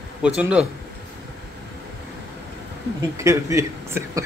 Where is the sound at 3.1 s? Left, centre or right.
Centre.